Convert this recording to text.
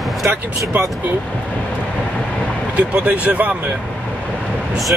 W takim przypadku, gdy podejrzewamy, że